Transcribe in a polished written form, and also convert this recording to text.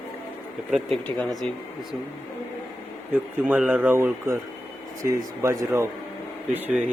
हे प्रत्येक ठिकाणाचे युक्ती मल्हारराव होळकर, श्री बाजीराव पेशवे.